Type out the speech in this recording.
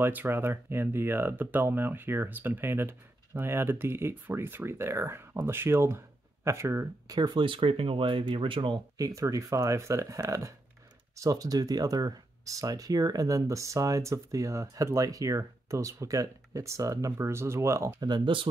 Lights rather, and the bell mount here has been painted. And I added the 843 there on the shield after carefully scraping away the original 835 that it had. Still have to do the other side here, and then the sides of the headlight here, those will get its numbers as well. And then this